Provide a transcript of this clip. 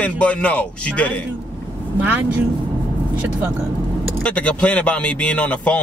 But no, she didn't. Mind you, shut the fuck up. To complain about me being on the phone.